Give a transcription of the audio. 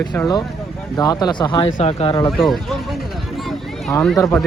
పర్యవేక్షణలో దాతల సహాయ సహకారాలతో ఆంధ్రప్రదేశ్.